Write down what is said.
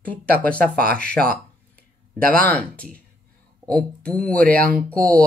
tutta questa fascia davanti, oppure ancora.